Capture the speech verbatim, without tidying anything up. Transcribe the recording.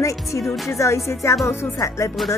内企图制造一些家暴素材来博得。